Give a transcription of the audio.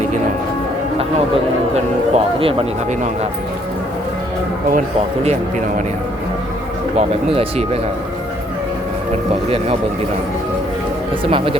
พี่น้องถ้าเฮาเบิ่งเพิ่นปอกทุเรียนบัดนี้ครับพี่น้องครับ ว่าเพิ่นปอกทุเรียนพี่น้องวันนี้ครับ ปอกแบบมืออาชีพเลยครับ เพิ่นปอกทุเรียนให้เฮาเบิ่งพี่น้อง เพิ่นสามารถเพิ่นจะ